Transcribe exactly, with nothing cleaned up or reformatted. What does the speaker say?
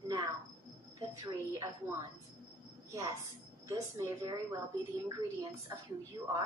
Now, the Three of Wands. Yes, this may very well be the ingredients of who you are.